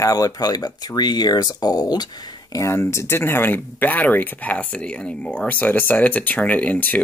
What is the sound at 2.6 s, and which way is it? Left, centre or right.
Speech, left.